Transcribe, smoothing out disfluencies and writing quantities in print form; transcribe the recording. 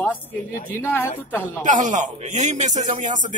स्वास्थ्य के लिए जीना है तो टहलना होगा। टहलना होगा, यही मैसेज हम यहाँ से।